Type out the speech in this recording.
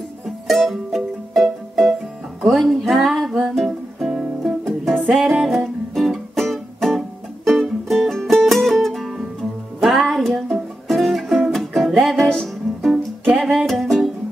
A konyhában ül a szerelem, várja, míg a levest keverem.